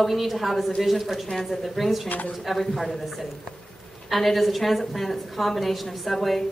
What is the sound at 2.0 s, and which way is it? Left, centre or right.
Speech, left.